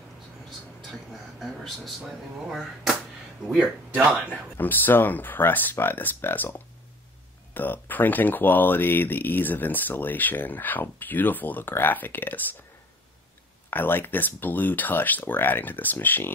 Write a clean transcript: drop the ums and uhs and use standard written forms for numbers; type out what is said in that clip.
So I'm just going to tighten that ever so slightly more. We are done. I'm so impressed by this bezel. The printing quality, the ease of installation, how beautiful the graphic is. I like this blue touch that we're adding to this machine.